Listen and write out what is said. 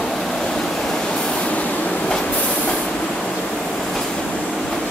(no speech)